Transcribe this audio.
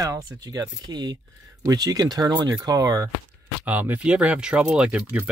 Now, since you got the key, which you can turn on your car, if you ever have trouble, like your